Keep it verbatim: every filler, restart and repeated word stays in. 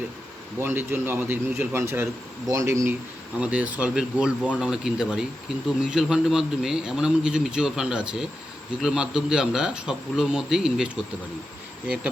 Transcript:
বন্ডের জন্য আমাদের মিউচুয়াল ফান্ড ছাড়া বন্ড এমনি আমাদের সলভের গোল্ড বন্ড আমরা কিনতে পারি, কিন্তু মিউচুয়াল ফান্ডের মাধ্যমে এমন এমন কিছু মিউচুয়াল ফান্ড আছে যেগুলোর মাধ্যম দিয়ে আমরা সবগুলোর মধ্যেই ইনভেস্ট করতে পারি। এই একটা।